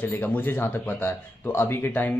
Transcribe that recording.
चलेगा, मुझे जहाँ तक पता है। तो अभी के टाइम।